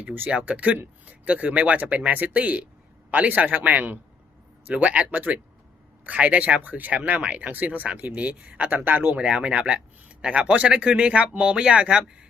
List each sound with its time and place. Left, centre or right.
0.3 s speech: right
9.1 s speech: centre